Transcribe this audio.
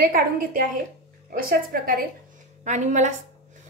काढून घेते आहे अशाच प्रकारे. आणि मला